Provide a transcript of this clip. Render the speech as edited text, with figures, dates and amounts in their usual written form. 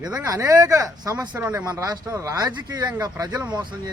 ఈ విధంగా అనేక సమస్యలు ఉన్నాయి మన రాష్ట్రం. రాజకీయంగా ప్రజలు మోసం.